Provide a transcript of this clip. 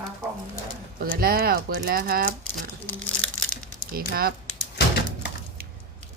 เปิดแล้วเปิดแล้วครับ โอเคครับ